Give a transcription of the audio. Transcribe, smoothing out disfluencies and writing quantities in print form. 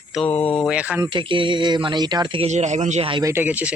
তো এখান থেকে মানে ইটাহার থেকে যে রায়গঞ্জ যে হাইওয়েটা গেছে।